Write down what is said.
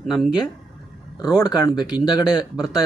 ನಮಗೆ ರೋಡ್ ಕಾಣಬೇಕು, ಹಿಂದಗಡೆ ಬರ್ತಾ.